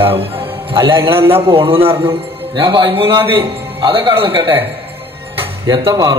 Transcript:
അല്ല, നിങ്ങളെന്നാ പോണൂന്ന് പറഞ്ഞു? ഞാൻ 13-ാം തീയതി. അതൊക്കെ അവിടെ നിൽക്കട്ടെ. എത്ത?